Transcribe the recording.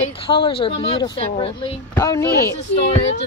The colors are beautiful. Separately. Oh, neat. So this is storage.